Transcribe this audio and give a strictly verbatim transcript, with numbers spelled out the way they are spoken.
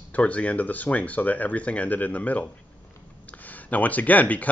towards the end of the swing so that everything ended in the middle. Now, once again, because